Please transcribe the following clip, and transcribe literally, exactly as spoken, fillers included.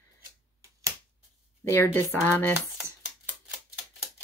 They are dishonest.